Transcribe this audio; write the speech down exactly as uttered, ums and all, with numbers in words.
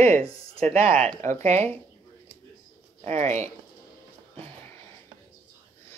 This to that, okay? All right.